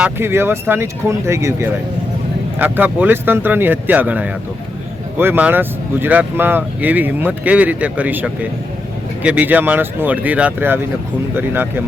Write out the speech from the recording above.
આખી વ્યવસ્થાની જ ખૂન થઈ ગયું કહેવાય, આખા પોલીસ તંત્રની હત્યા ગણાય. આ તો કોઈ માણસ ગુજરાતમાં એવી હિંમત કેવી રીતે કરી શકે કે બીજા માણસનું અડધી રાત્રે આવીને ખૂન કરી નાખે?